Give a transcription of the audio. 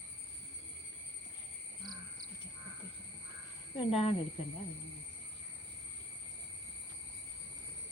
വേണ്ടാണ്ട് എടുക്കണ്ട.